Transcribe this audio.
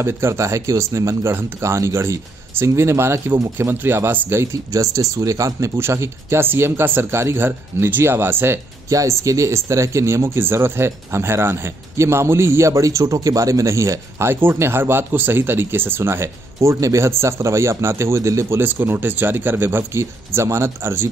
साबित करता है कि उसने मनगढ़ंत कहानी गढ़ी। सिंघवी ने माना कि वो मुख्यमंत्री आवास गई थी। जस्टिस सूर्यकांत ने पूछा कि क्या सीएम का सरकारी घर निजी आवास है? क्या इसके लिए इस तरह के नियमों की जरूरत है? हम हैरान हैं। ये मामूली या बड़ी चोटों के बारे में नहीं है। हाईकोर्ट ने हर बात को सही तरीके से सुना है। कोर्ट ने बेहद सख्त रवैया अपनाते हुए दिल्ली पुलिस को नोटिस जारी कर विभव की जमानत अर्जी।